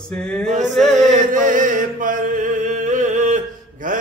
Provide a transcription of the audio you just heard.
बसेरे पर।